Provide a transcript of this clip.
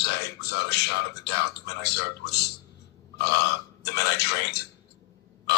Say, without a shadow of a doubt, the men I served with, the men I trained.